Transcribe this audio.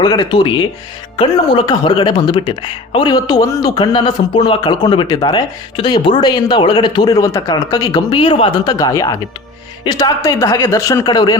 ಒಳಗಡೆ ತೂರಿ ಕಣ್ಣು ಮೂಲಕ ಹೊರಗಡೆ ಬಂದು ಬಿಟ್ಟಿದೆ. ಅವರು ಇವತ್ತು ಒಂದು ಕಣ್ಣನ್ನು ಸಂಪೂರ್ಣವಾಗಿ ಕಳ್ಕೊಂಡು ಬಿಟ್ಟಿದ್ದಾರೆ. ಜೊತೆಗೆ ಬುರುಡೆಯಿಂದ ಒಳಗಡೆ ತೂರಿರುವಂಥ ಕಾರಣಕ್ಕಾಗಿ ಗಂಭೀರವಾದಂಥ ಗಾಯ ಆಗಿತ್ತು. ಇಷ್ಟಾಗ್ತಾ ಇದ್ದ ಹಾಗೆ ದರ್ಶನ್ ಕಡೆಯವರು.